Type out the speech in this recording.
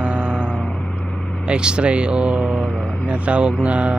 X-ray or tinatawag na.